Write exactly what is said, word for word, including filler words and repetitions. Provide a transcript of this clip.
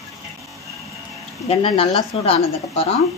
எண்ணெய் நல்லா சூடானதுக்கப்புறம்.